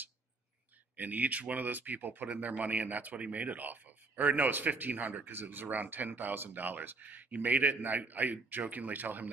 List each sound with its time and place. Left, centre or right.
0.9 s speech: right